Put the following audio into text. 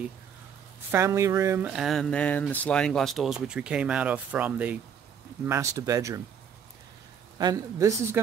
Family room, and then the sliding glass doors, which we came out of from the master bedroom. And this is going